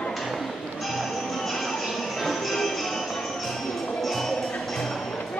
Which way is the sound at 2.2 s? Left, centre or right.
Centre.